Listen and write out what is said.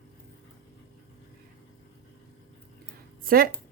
Це.